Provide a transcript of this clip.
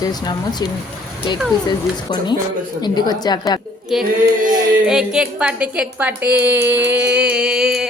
చేసినాము. చిన్న cake pieces తీసుకొని ఇంటికి వచ్చాక cake party, cake party.